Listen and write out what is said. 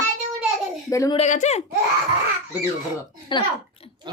Balloon উড়ে গেছে। ওকে দিয়ে দাও, ধরে দাও। না।